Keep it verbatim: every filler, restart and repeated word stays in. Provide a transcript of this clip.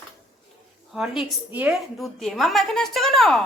Horlicks দিয়ে দুধ দিয়ে। মাম্মা এখানে আসছো কেন?